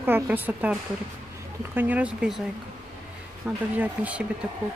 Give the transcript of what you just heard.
Какая красота, Артурик. Только не разбей, зайка. Надо взять мне себе такую.